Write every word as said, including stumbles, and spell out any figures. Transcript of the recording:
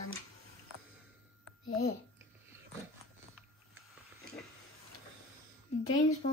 Yeah. James Bond.